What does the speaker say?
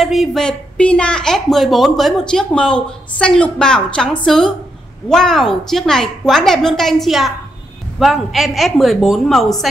Series về Pina F14 với một chiếc màu xanh lục bảo trắng sứ. Wow, chiếc này quá đẹp luôn các anh chị ạ. Vâng, em F14 màu xanh.